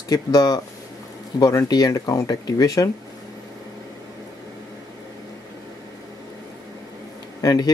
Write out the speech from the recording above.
Skip the warranty and account activation. And here